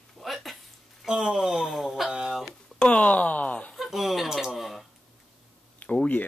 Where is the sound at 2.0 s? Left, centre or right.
Centre.